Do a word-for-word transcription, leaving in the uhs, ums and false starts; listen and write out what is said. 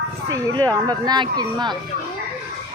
สีเหลืองแบบน่ากินมาก